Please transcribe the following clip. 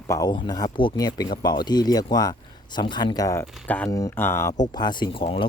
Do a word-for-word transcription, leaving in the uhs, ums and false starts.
เป๋านะครับ พวกเนี้ยเป็นกระเป๋าที่เรียกว่าสำคัญกับการพกพาสิ่งของแล้ว